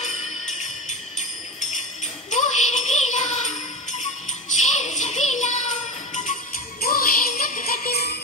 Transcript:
वो है रंगीला, छैल छबीला, वो है नटखट।